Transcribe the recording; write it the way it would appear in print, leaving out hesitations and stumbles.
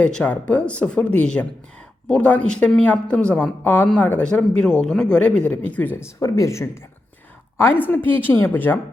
Çarpı 0 diyeceğim. Buradan işlemi yaptığım zaman A'nın arkadaşlarım 1 olduğunu görebilirim. 2 üzeri 0 1 çünkü. Aynısını pi için yapacağım.